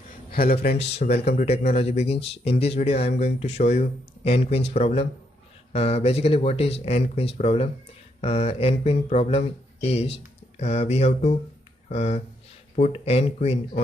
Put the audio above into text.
Hello friends, welcome to Technology Begins. In this video I am going to show you N queens problem. Basically what is N queens problem? N queen problem is we have to put n queen.